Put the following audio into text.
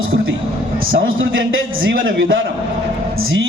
సంస్కృతి. సంస్కృతి అంటే జీవన విధానం.